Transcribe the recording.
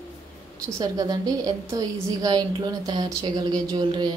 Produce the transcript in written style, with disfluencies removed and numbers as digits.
చూసారు కదండి, ఎంతో ఈజీగా ఇంట్లోనే తయారు చేయగలిగే జ్యువెలరీ.